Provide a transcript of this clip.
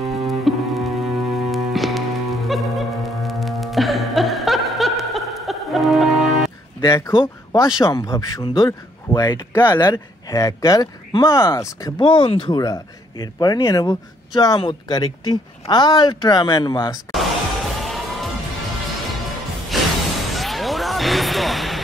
দেখো, অসম্ভব সুন্দর white colour hacker mask. বন্ধুরা, এরপরে নিয়ে নেব চমৎকার একটি আলট্রাম্যান মাস্ক।